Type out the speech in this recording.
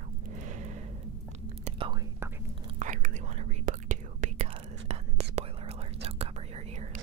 Oh wait, okay. I really want to read book two because, and spoiler alert, so cover your ears.